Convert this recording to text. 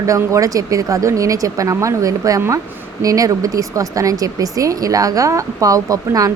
కూడా చెప్పేది కాదు. నేనే చెప్పానమ్మా, నువ్వు వెళ్ళిపోయమ్మా, నేనే రుబ్బు తీసుకొస్తానని చెప్పేసి. ఇలాగా పావు పప్పు.